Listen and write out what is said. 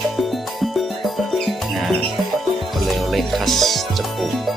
Nah, oleh-oleh khas Cepu.